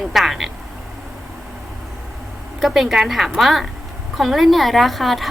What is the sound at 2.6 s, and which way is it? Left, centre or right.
A woman's voice, centre.